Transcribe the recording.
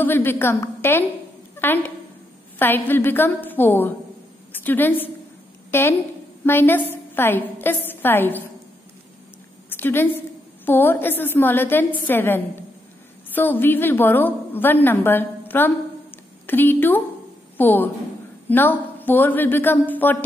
Will become 10 and 5 will become 4. Students, 10 minus 5 is 5. Students, 4 is smaller than 7. So we will borrow one number from 3 to 4. Now 4 will become 14.